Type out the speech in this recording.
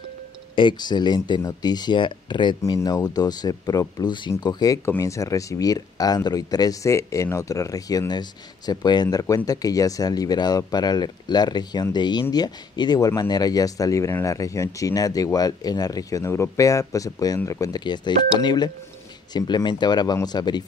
Excelente noticia, Redmi Note 12 Pro Plus 5G comienza a recibir Android 13 en otras regiones. Se pueden dar cuenta que ya se han liberado para la región de India y de igual manera ya está libre en la región china, de igual en la región europea, pues se pueden dar cuenta que ya está disponible. Simplemente ahora vamos a verificar.